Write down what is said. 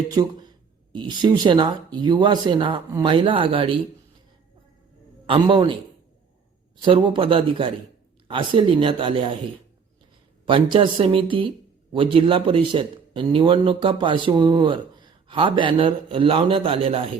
इच्छुक शिवसेना, युवा सेना, महिला आघाडी आंबवणे सर्व पदाधिकारी असे लिहिण्यात आले आहे. पंचायत समिती व जिल्हा परिषद निवडणुका पार्श्वभूमीवर हा बॅनर लावण्यात आलेला आहे.